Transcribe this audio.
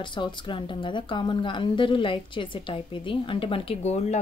South screw అంటాం కదా, కామన్గా అందరూ లైక్ చేసే టైప్ ఇది. అంటే మనకి గోల్డ్.